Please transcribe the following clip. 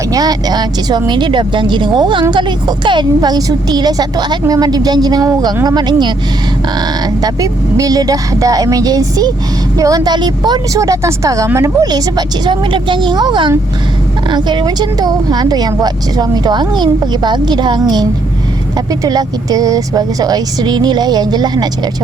Cik suami dia dah berjanji dengan orang. Kalau ikutkan hari cuti lah, Sabtu Ahad memang dia berjanji dengan orang lah maknanya. Tapi bila dah emergency, dia orang telefon suruh datang sekarang, mana boleh sebab cik suami dah berjanji dengan orang. Kira macam tu. Tu yang buat cik suami tu angin, pagi-pagi dah angin. Tapi itulah kita sebagai seorang isteri ni lah yang jelas nak cakap macam.